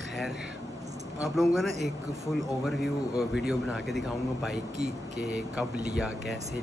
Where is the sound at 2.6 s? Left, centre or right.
Centre.